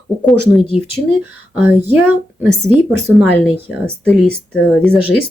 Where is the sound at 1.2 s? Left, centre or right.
Centre.